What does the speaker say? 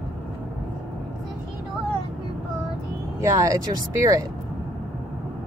Does you don't have your body? Yeah, it's your spirit.